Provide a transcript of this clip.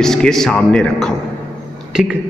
इसके सामने रखा हो, ठीक है।